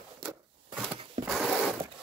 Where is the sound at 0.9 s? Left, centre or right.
Right.